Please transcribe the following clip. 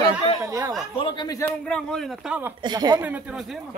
Peleaba. Solo que me hicieron un gran hoyo y no estaba. La combi me tiró encima.